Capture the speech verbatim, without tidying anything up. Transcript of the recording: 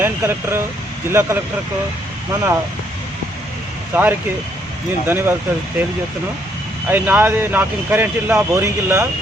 Joint collector, జిల్లా కలెక్టర్కు, మన సార్కి నేను ధన్యవాదాలు తెలియజేస్తున్నాను. అవి నాది నాకు కరెంట్ ಇಲ್ಲ, బోరింగ్ ಇಲ್ಲ.